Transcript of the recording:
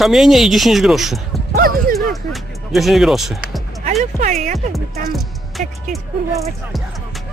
Kamienie i 10 groszy. O, 10 groszy. 10 groszy. Ale fajnie, ja też bym tam tak chciał spróbować.